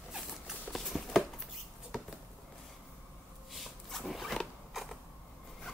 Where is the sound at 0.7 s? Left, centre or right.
Centre.